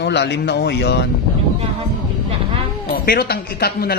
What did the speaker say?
Oh, lalim na oh, yan. Oh, pero ikat mo na.